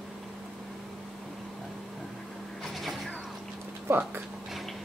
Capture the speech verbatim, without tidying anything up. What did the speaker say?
Fuck.